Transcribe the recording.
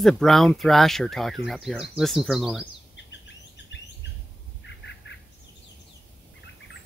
The brown thrasher talking up here. Listen for a moment.